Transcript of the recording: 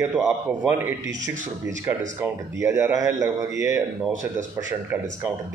तो आपको 186 रुपीज़ का डिस्काउंट दिया जा रहा है। लगभग ये 9 से 10% का डिस्काउंट।